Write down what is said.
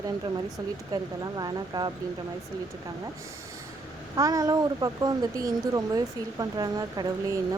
மாதிரி சொல்லிட்டு இருக்காரு. இதெல்லாம் வேணாக்கா அப்படின்ற மாதிரி சொல்லிட்டு இருக்காங்க. ஆனாலும் ஒரு பக்கம் வந்துட்டு இந்து ரொம்பவே ஃபீல் பண்ணுறாங்க. கடவுளே, என்ன